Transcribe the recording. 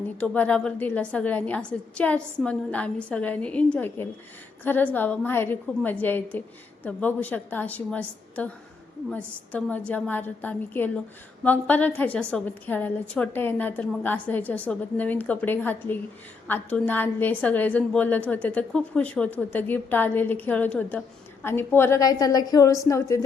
आणि तो बराबर दिला सगळ्यांनी. असं चॅट्स म्हणून आम्ही सगळ्यांनी एन्जॉय केलं. खरंच बाबा, माहेरी खूप मजा येते. तर बघू शकता, अशी मस्त मस्त मजा मारत आम्ही केलो. मग परत ह्याच्यासोबत खेळायला, छोटं आहे ना, तर मग असं ह्याच्यासोबत नवीन कपडे घातले, आतून आणले. सगळेजण बोलत होते तर खूप खुश होत होतं. गिफ्ट आलेले खेळत होतं आणि पोरं काय त्याला खेळूच नव्हते.